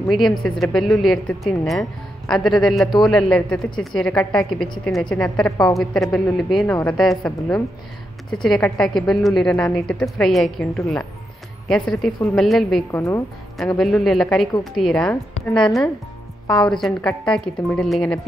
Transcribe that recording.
Medium ಸೈಜ್ರ ಬೆಳ್ಳುಳ್ಳಿ ಇರ್ತದೆ ತಿನ್ನೆ, ಅದರದೆಲ್ಲ ತೋಲೆಲ್ಲ ಇರ್ತದೆ. ಚೆಚ್ಚೇರೆ ಕಟ್ಟಾಕಿ ಬೆಚ್ಚಿ ತಿನ್ನೆ ಚೆನ್ನ ಹತ್ತರ ಪಾವು ಇತ್ತರ ಬೆಳ್ಳುಳ್ಳಿ ಬೇನವರ ದಯಸಬಲು ಚೆಚ್ಚರೆ ಕಟ್ಟಾಕಿ ಬೆಳ್ಳುಳ್ಳಿರ ನಾನು ಇಟ್ಟಿದ್ದು ಫ್ರೈ ಹಾಕಿ ಉಂಟುಲ್ಲ. ಗ್ಯಾಸ್ ರೀತಿ ಫುಲ್ ಮೆಲ್ಲಲ್ಲಿ ಬೇಕೋನು ನಂಗೆ ಬೆಳ್ಳುಳ್ಳಿ ಎಲ್ಲ ಕರಿ ಕೂಗ್ತೀರಾ. ನಾನು ಪಾವ್ರ ಚೆಂಡು ಕಟ್ಟಾಕಿತ್ತು ಮಿಡಲ್.